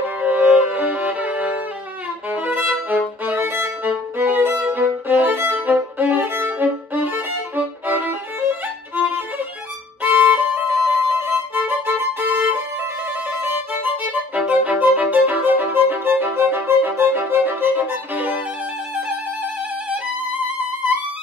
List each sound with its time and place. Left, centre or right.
0.2 s violin: right
2.3 s violin: right
3.3 s violin: right
10.0 s violin: right
11.1 s music: right
14.0 s violin: right
16.1 s music: right
17.0 s violin: right